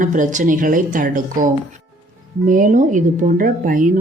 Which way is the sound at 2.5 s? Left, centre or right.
Right.